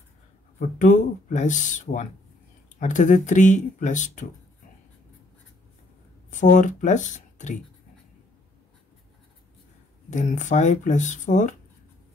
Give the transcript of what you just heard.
அப்போ 2 + 1. அடுத்தது 3 + 2, 4 + 3, then 5 + 4.